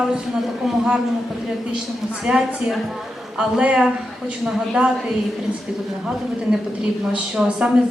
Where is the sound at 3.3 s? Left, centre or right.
Centre.